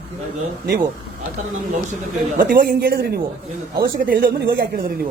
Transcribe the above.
ಯಾವುದು? ನೀವು. ಆ ಥರ ನಮ್ಗೆ ಅವಶ್ಯಕತೆ ಇಲ್ಲ. ಮತ್ತೆ ಇವಾಗ ಹೆಂಗ್ ಹೇಳಿದ್ರಿ ನೀವು? ಅವಶ್ಯಕತೆ ಇಲ್ಲದೆ ಹೋದ್ಮೇಲೆ ಇವಾಗ ಯಾಕೆ ಹೇಳಿದ್ರಿ ನೀವು?